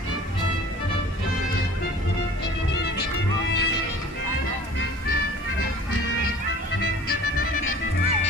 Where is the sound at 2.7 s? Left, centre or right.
Left.